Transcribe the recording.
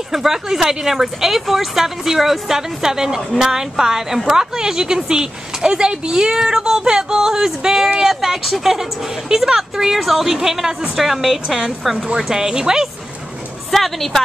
Broccoli's ID number is A4707795, and Broccoli, as you can see, is a beautiful pit bull who's very affectionate. He's about 3 years old. He came in as a stray on May 10th from Duarte. He weighs 75